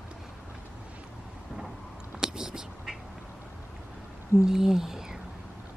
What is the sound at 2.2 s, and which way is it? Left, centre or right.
Whispering, centre.